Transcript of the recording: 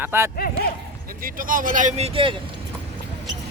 Apat. Nandito ka, wala yung meter.